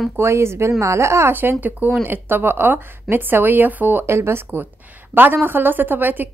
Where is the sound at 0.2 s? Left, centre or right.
Right.